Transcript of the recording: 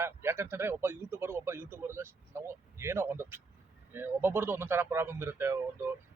ಯಾಕಂತಂದ್ರೆ ಒಬ್ಬ ಯೂಟ್ಯೂಬರ್ಗೆ ನಾವು ಏನೋ ಒಂದು, ಒಬ್ಬೊಬ್ಬರದ್ದು ಒಂದೊಂದು ಥರ ಪ್ರಾಬ್ಲಮ್ ಇರುತ್ತೆ. ಒಂದು.